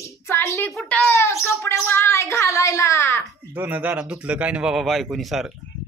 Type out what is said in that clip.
चालली कुठं कपडे वाळाय घालायला? दोन दारा धुतलं काय ना बाबा बायकोनी सार.